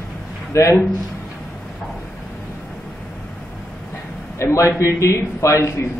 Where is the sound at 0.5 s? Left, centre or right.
Left.